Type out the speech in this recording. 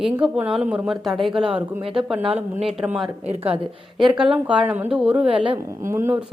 எங்கே போனாலும் ஒரு மாதிரி தடைகளாக இருக்கும், எதை பண்ணாலும் முன்னேற்றமாக இருக்காது. இதற்கெல்லாம் காரணம் வந்து ஒருவேளை முன்னோர்.